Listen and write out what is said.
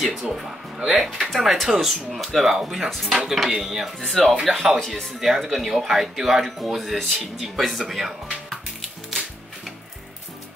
己的做法，OK，这样来特殊嘛，对吧？我不想什么都跟别人一样，只是哦，我比较好奇的是，等下这个牛排丢下去锅子的情景会是怎么样哦？